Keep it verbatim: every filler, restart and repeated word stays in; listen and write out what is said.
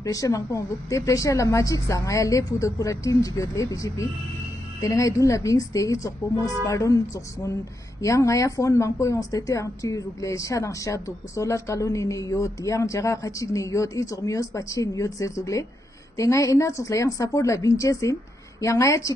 Pressure mangpo duk te pressure la majik sa ngaya le phu do pura team jigyo le B J P tene ngai dun la bings te i chok po mo spardon chok sun yang ngaya phone mangpo yong ste te ang ti rugle sha dang sha duk solar colony ni yot yang jaga khachik ni yot i chok mios pa chin yot zer dugle te ngai ina chok la yang support la bingche sin yang ngaya.